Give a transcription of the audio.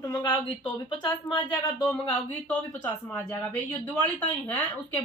मंगाओगी तो भी 50 में आ जाएगा, दो मंगाओगी तो भी 50 में आ जाएगा। भाई ये दिवाली ताई है, उसके।